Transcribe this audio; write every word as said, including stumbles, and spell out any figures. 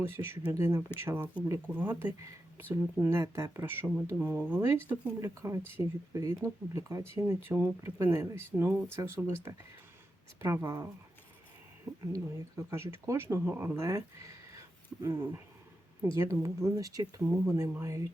Що людина почала публікувати абсолютно не те, про що ми домовились до публікації. Відповідно, публікації на цьому припинились. Ну, це особиста справа, ну, як то кажуть, кожного, але є домовленості, тому вони мають.